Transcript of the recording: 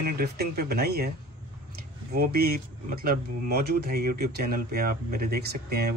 मैंने ड्रिफ्टिंग पे बनाई है, वो भी मतलब मौजूद है यूट्यूब चैनल पे, आप मेरे देख सकते हैं।